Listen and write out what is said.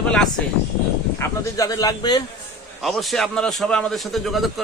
আছে। আপনাদের যাদের লাগবে অবশ্যই আপনারা সবাই আমাদের সাথে যোগাযোগ।